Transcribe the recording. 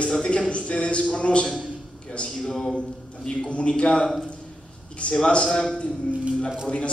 Estrategia que ustedes conocen, que ha sido también comunicada y que se basa en la coordinación.